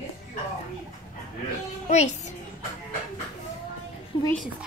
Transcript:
Reese. Reese is.